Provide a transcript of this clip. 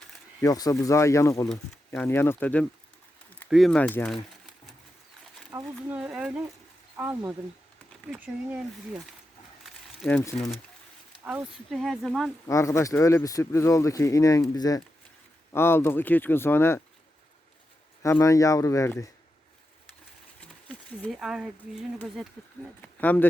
Yoksa buzağı yanık olur. Yani yanık dedim, büyümez yani. Avuzunu öyle almadım. Üç öğün emziriyor. Emsin onu. Ağız sütü her zaman. Arkadaşlar öyle bir sürpriz oldu ki inen bize aldık, 2-3 gün sonra hemen yavru verdi. Hiç bizi yüzünü gözettirmedi. Hem de.